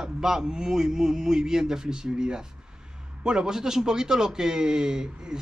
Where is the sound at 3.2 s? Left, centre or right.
Right.